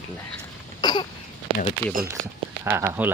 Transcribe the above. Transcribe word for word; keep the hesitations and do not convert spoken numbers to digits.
એટલે હવે ટેબલ હા હા.